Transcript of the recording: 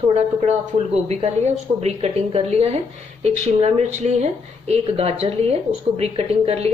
थोड़ा टुकड़ा फूल गोभी का लिया, उसको बारीक कटिंग कर लिया है। एक शिमला मिर्च ली है, एक गाजर ली है, उसको बारीक कटिंग कर लिया।